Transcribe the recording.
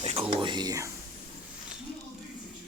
Екології.